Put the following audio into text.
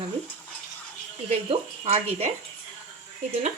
ಈಗ ಇದು ಆಗಿದೆ. ಇದನ್ನು.